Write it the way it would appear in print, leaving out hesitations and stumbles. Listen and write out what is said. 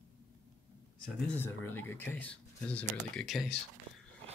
So this is a really good case. This is a really good case.